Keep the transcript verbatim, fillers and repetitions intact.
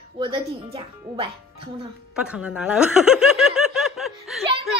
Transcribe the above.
我的定价五百，疼不疼？不疼了，拿来吧。真的。